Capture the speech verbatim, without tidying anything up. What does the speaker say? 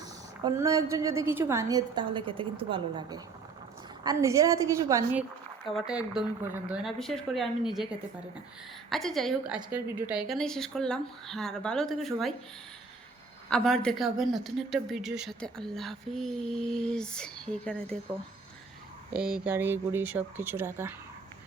অন্য একজন যদি কিছু বানিয়ে দেয় তাহলে খেতে কিন্তু ভালো লাগে, আর নিজের হাতে কিছু বানিয়ে খাওয়াটা একদমই পছন্দ হয় না, বিশেষ করে আমি নিজে খেতে পারি না। আচ্ছা যাই হোক, আজকের ভিডিওটা এখানেই শেষ করলাম। আর ভালো থেকে সবাই, আবার দেখা হবে নতুন একটা ভিডিওর সাথে। আল্লাহ হাফিজ। এইখানে দেখো এই গাড়ি গুড়ি সব কিছু রাখা।